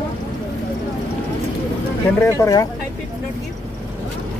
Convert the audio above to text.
10 riyal pare ha?